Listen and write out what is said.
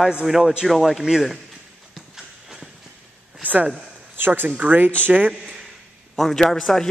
We know that you don't like them either. Like I said, this truck's in great shape. Along the driver's side here.